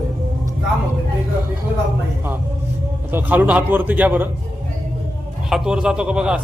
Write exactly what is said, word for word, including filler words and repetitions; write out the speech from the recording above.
काम होतं, फेकलं फेकलं जात नाही. हां, आता खालून हात वरती घ्या बरं. हात वर जातो का बघा.